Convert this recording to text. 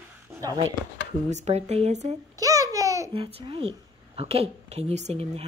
All right, whose birthday is it? Kevin. That's right. Okay, can you sing him the